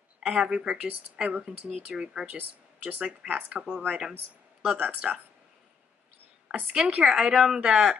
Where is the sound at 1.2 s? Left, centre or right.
Centre.